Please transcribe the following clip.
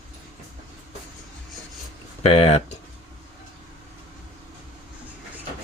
8